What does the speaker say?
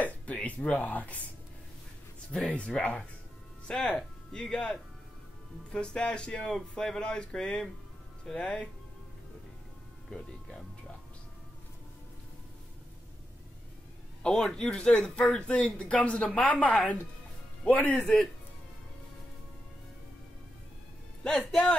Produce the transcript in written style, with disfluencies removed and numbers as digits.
Space rocks. Space rocks. Sir, you got pistachio flavored ice cream today. Goody gumdrops. I want you to say the first thing that comes into my mind. What is it? Let's do